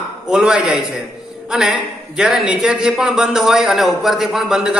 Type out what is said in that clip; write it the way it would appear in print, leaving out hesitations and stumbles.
ઓલવાઈ જાય છે. અને જ્યારે નીચેથી પણ બંધ હોય અને ઉપરથી પણ બંધ.